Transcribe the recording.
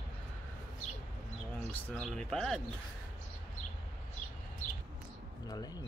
Mukhang gusto nang lumipad. Galing.